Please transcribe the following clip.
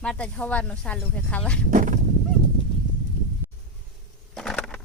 મારે તો સવારનું ચાલુ છે ખાવાનું.